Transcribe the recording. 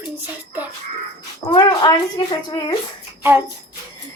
Bunu seçtim. Umarım aynı şeyi seçmeyiz. Evet.